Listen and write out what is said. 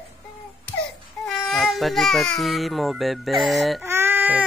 Apa Dipati mau bebek?